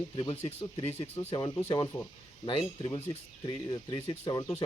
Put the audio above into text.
666367274, 9666336727.